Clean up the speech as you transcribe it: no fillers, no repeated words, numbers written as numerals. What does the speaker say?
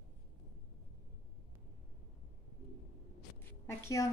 Aqui, ó,